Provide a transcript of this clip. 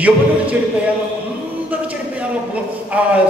యవనులు చెడిపోయారు, అందరూ చెడిపోయారు. ఆ.